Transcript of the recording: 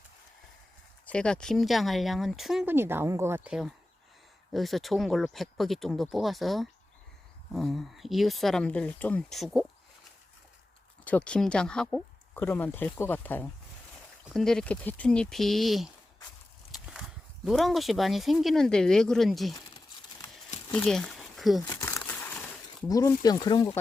제가 김장할 양은 충분히 나온 것 같아요. 여기서 좋은 걸로 100포기 정도 뽑아서 이웃 사람들 좀 주고 저 김장하고 그러면 될 것 같아요. 근데 이렇게 배춧잎이 노란 것이 많이 생기는데 왜 그런지 이게 그 무름병 그런 것.